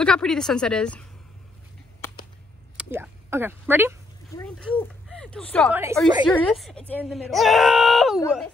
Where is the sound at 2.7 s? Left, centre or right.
Centre.